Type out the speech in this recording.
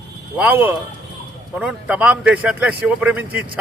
व्हावं म्हणून तमाम देशातल्या शिवप्रेमींची इच्छा.